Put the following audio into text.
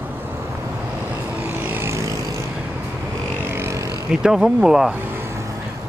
Então vamos lá.